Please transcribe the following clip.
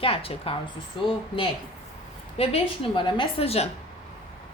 Gerçek arzusu ne? Ve 5 numara mesajın.